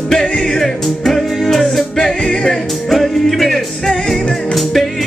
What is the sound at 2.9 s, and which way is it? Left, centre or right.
Music, centre.